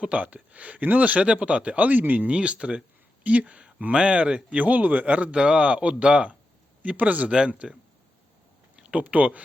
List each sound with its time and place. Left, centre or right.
0.0 s speech: right
1.8 s a man's voice: right
2.2 s speech: right
4.6 s a man's voice: right
5.3 s speech: right
6.8 s speech: right
7.3 s speech: right
8.7 s a sound: right
9.0 s speech: right